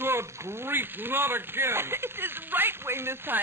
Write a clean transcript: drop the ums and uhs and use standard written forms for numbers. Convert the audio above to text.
Good grief, not again. It's his right wing this time.